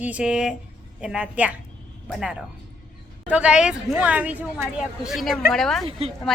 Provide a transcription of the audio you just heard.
છે એના ત્યાં બનારો. તો ગાઈઝ, હું આવી છું મારી આ ખુશીને મળવા. તો.